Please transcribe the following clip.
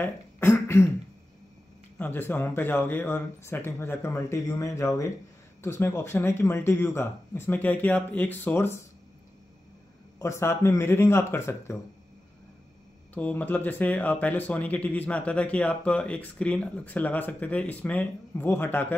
आप जैसे होम पे जाओगे और सेटिंग्स में जाकर मल्टी व्यू में जाओगे तो उसमें एक ऑप्शन है कि मल्टी व्यू का। इसमें क्या है कि आप एक सोर्स और साथ में मिररिंग आप कर सकते हो। तो मतलब जैसे पहले सोनी के टीवीज़ में आता था कि आप एक स्क्रीन अलग से लगा सकते थे, इसमें वो हटाकर।